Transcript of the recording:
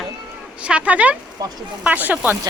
7550।